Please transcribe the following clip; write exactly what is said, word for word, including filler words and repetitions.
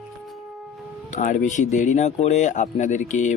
আর বেশি দেরি না করে আপনাদেরকে।